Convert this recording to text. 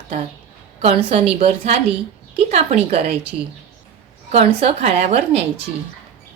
कणसं निबर झाली की कापणी करायची. कणसं खळ्यावर न्यायची.